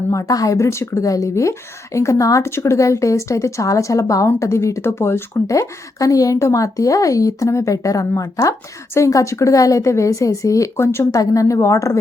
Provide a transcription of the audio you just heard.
అనమాట. హైబ్రిడ్ చిక్కుడుకాయలు ఇవి. ఇంకా నాటు చిక్కుడుకాయల టేస్ట్ అయితే చాలా చాలా బాగుంటుంది వీటితో పోల్చుకుంటే. కానీ ఏంటో మా అత్తయ్య ఈ ఇత్తనమే పెట్టారనమాట. సో ఇంకా చిక్కుడుకాయలు అయితే వేసేసి కొంచెం తగినన్ని వాటర్.